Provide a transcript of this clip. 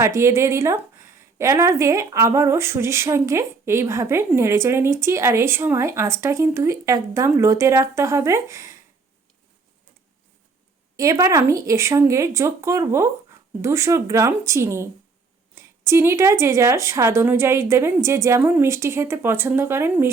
ফাটিয়ে দিয়ে দিলাম। এলাচ দিয়ে আবারও সুজির সঙ্গে এইভাবে নেড়ে চেড়ে নিচ্ছি। আর এই সময় আঁচটা কিন্তু একদম লোতে রাখতে হবে। এবার আমি এর সঙ্গে যোগ করব 200 গ্রাম চিনি। চিনিটা যে যার স্বাদ অনুযায়ী দেবেন, যে যেমন মিষ্টি খেতে পছন্দ করেন।